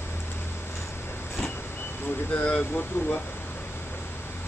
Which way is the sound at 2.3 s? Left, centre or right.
Left.